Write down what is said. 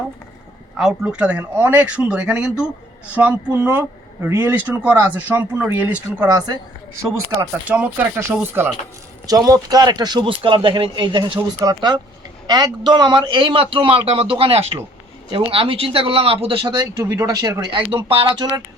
আউটলুকটা দেখেন অনেক সুন্দর। এখানে কিন্তু সম্পূর্ণ রিয়েল স্টোন করা আছে, সম্পূর্ণ রিয়েল স্টোন করা আছে। সবুজ কালারটা চমৎকার একটা সবুজ কালার, চমৎকার একটা সবুজ কালার দেখেন। এই দেখেন সবুজ কালারটা একদম আমার এই মাত্র মালটা আমার দোকানে আসলো এবং আমি চিন্তা করলাম আপুদের সাথে একটু ভিডিওটা শেয়ার করি। একদম পাড়াচলের।